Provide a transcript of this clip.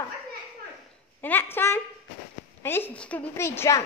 The next one? And this is stupid jump.